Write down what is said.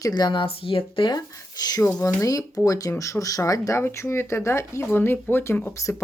Для нас є те, що вони потім шуршать, да, ви чуєте, да, і вони потім обсипаються.